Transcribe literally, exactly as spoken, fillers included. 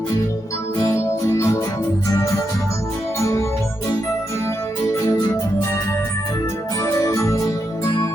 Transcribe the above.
(no speech)